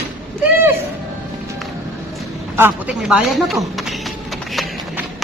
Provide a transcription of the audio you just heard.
Bilis! Ah, putik, may bayad na to.